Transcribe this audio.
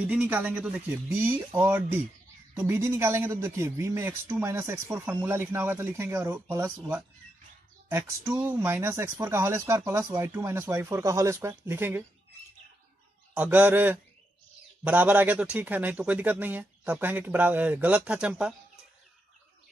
BD निकालेंगे तो देखिए बी और डी, तो BD निकालेंगे तो देखिए बी में x2 minus x4 formula लिखना होगा तो लिखेंगे, और plus x2 minus x4 का whole square plus y2 minus y4 का होल स्क्वायर लिखेंगे। अगर बराबर आ गया तो ठीक है, नहीं तो कोई दिक्कत नहीं है, तब कहेंगे कि बराबर गलत था चंपा।